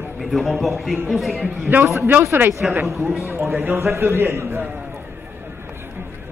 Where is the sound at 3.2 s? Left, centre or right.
Right.